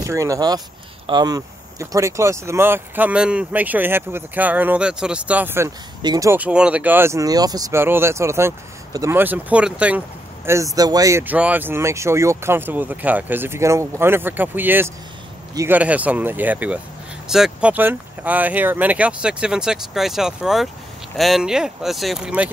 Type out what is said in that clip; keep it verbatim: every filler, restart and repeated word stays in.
Three and a half. Um, you're pretty close to the mark. Come in, make sure you're happy with the car and all that sort of stuff, and you can talk to one of the guys in the office about all that sort of thing. But the most important thing is the way it drives, and make sure you're comfortable with the car, because if you're gonna own it for a couple of years, you gotta have something that you're happy with. So pop in uh, here at Manukau, six seven six Great South Road, and yeah, let's see if we can make it.